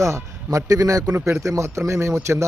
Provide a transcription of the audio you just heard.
మట్టి వినాయకుని పెడితే మాత్రమే మేము చందా.